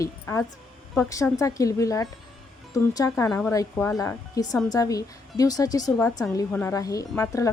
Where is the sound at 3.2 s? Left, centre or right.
Centre.